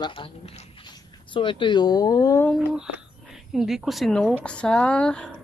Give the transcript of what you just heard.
So, ito yung hindi ko sinoak sa